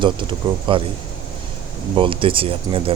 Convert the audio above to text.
যতটুকু পারি বলতেছি আপনাদের।